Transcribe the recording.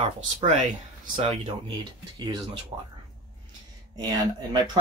Powerful spray, so you don't need to use as much water. And in my